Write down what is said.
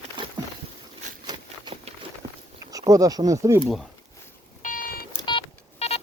Шкода, що не срібло.